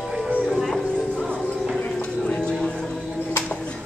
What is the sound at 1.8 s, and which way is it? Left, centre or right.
Clip-clop, left.